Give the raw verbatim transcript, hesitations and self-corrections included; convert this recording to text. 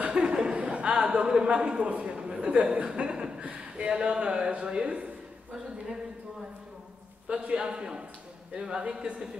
Ah, donc le mari confirme. Et alors, euh, Joyeuse? Moi, je dirais plutôt influente. Toi, tu es influente. Et le mari, qu'est-ce que tu